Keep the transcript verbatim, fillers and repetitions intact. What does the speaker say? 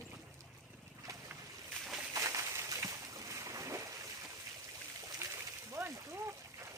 Bon, two.